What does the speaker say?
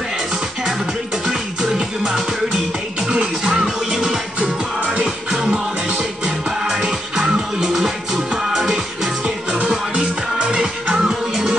Best. Have a drink or three till I give you my 38 degrees. I know you like to party. Come on and shake that body. I know you like to party. Let's get the party started. I know you.